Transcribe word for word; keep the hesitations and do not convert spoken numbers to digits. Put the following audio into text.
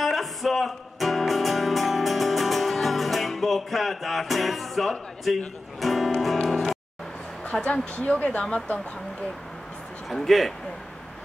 알았어. 행복하다 했었지. 가장 기억에 남았던 관객 있으신가요? 관계? 네.